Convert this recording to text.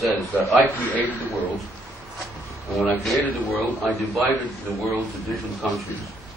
Says that I created the world, and when I created the world, I divided the world to different countries.